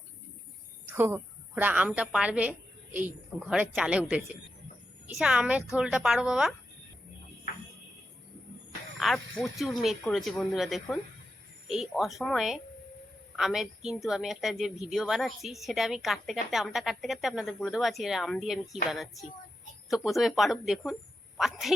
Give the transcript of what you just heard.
তো ওরা আমটা পারবে, এই ঘরের চালে উঠেছে। ঈশা, আমের থোলটা পারো বাবা। আর প্রচুর মেঘ করেছে বন্ধুরা, দেখুন। এই অসময়ে আমের কিন্তু আমি একটা যে ভিডিও বানাচ্ছি, সেটা আমি কাটতে কাটতে, আমটা কাটতে কাটতে আপনাদের বলে দেবো আজকে আম দিয়ে আমি কী বানাচ্ছি। তো প্রথমে পারুক, দেখুন পারতেই।